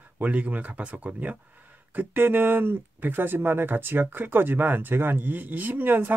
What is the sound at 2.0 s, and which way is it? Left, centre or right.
Speech, right.